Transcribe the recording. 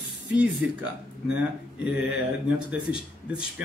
Física, né? Dentro desses